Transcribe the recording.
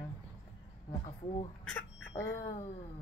หัวกะฟู เออ